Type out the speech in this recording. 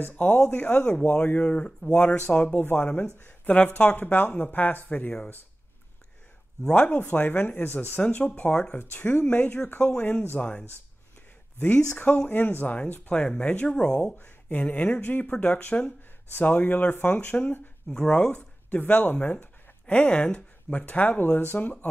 As all the other water-soluble vitamins that I've talked about in the past videos. Riboflavin is an essential part of two major coenzymes. These coenzymes play a major role in energy production, cellular function, growth, development, and metabolism.